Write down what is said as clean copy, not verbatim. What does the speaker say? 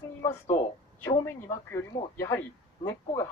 に言いますと、表面に巻くよりもやはり根っこが。